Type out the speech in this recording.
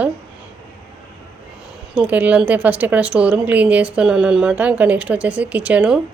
ఇంకా ఇల్లంతా ఫస్ట్ ఇక్కడ store room clean చేస్తున్నాను అనమాట. ఇంకా నెక్స్ట్ వచ్చేసి కిచెను.